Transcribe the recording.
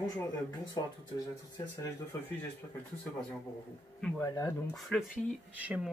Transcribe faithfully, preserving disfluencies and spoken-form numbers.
Bonjour, euh, bonsoir à toutes et à tous, c'est Alex de Fluffy, j'espère que tout se passe bien pour vous. Voilà, donc Fluffy chez moi.